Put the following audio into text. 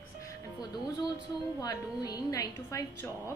And for those also who are doing 9 to 5 job.